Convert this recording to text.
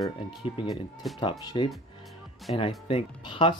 And keeping it in tip-top shape. And I think possibly